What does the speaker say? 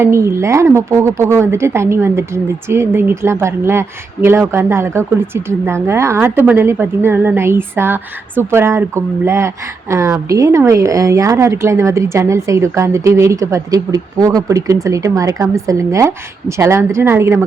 தண்ணி இல்லை, நம்ம போக போக வந்துட்டு தண்ணி வந்துட்டு இருந்துச்சு. இந்த இங்கிட்டலாம் பாருங்களேன், இங்கெல்லாம் உட்காந்து அழகாக குளிச்சிட்டு இருந்தாங்க. ஆற்று மணலே பார்த்திங்கன்னா நல்லா நைஸாக சூப்பராக இருக்கும்ல. அப்படியே நம்ம யார் யாருக்கெல்லாம் இந்த மாதிரி ஜன்னல் சைடு உட்காந்துட்டு வேடிக்கை பார்த்துட்டே போக பிடிக்கும்னு சொல்லிட்டு மறக்காமல் சொல்லுங்கள். இன்ஷால்லா வந்துட்டு நாளைக்கு நம்ம.